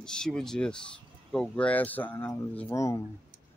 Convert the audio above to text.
She would just go grab something out of his room.